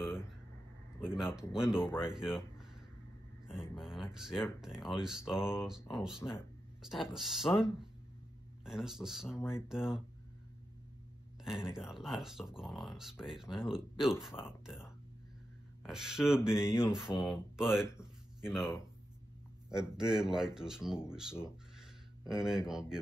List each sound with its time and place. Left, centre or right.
1.0 s speech: centre
3.7 s speech: centre
8.6 s speech: centre
11.4 s speech: centre
17.9 s a sound: centre
19.7 s speech: centre